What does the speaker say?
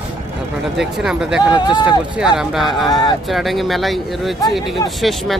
আপনারা দেখছেন, আমরা দেখানোর চেষ্টা করছি। আর আমরা চেরাডাঙ্গি মেলায় রয়েছি, এটি কিন্তু শেষ মেলা।